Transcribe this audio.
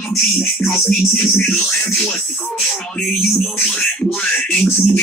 Cost me 10 pounds and forces. All that you the one. Ain't too.